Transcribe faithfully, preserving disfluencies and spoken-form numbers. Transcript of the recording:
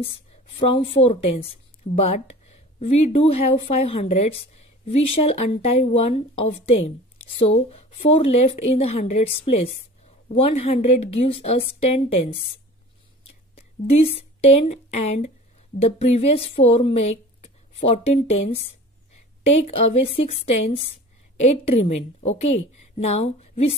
From four tens, but we do have five hundreds. We shall untie one of them. So four left in the hundreds place. one hundred gives us ten tens. This ten and the previous four make fourteen tens. Take away six tens, eight remain. Okay, now we